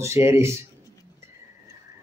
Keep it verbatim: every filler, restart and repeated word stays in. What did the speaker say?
Series.